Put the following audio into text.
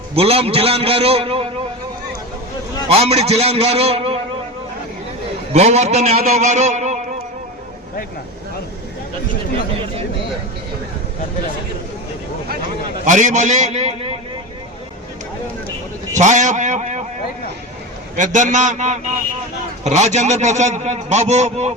గులాం జిలాన్ గారు, పామిడి జిలాన్ గారు, గోవర్ధన్ యాదవ్ గారు, హరీం అలీ సాహెబ్, పెద్దన్న రాజేంద్ర ప్రసాద్ బాబు.